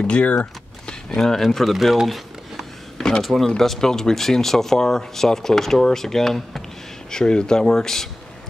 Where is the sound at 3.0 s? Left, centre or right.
Centre.